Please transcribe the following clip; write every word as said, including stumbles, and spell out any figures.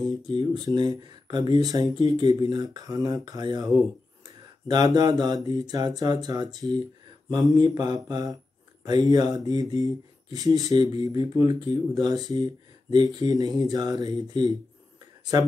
कि उसने कभी सैंकी के बिना खाना खाया हो। दादा दादी, चाचा चाची, मम्मी पापा, भैया दीदी, किसी से भी विपुल की उदासी देखी नहीं जा रही थी। सब।